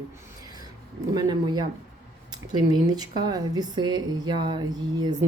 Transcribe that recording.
У мене моя племінничка віси, я її.